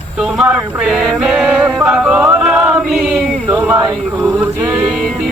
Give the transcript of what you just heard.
তোমার প্রেমে পাগল আমি, তোমায় খুঁজি।